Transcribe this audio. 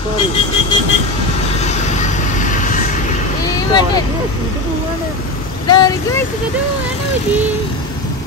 ഡോറയ്ക്ക് വിശന്നിട്ട് പോവാണ്.